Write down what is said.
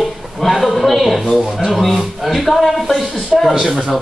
Have a plan. Another one I don't need. You gotta have a place to stay. Gotta shit myself.